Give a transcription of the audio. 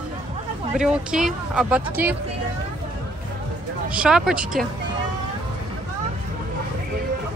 Брелки, ободки, шапочки.